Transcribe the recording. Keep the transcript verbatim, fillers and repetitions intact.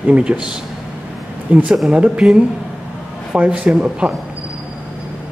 Images. Insert another pin five centimeters apart.